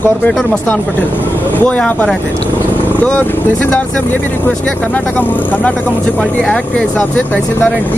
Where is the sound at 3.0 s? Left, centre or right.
Centre.